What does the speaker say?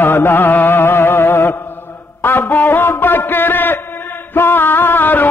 Abu Bakr.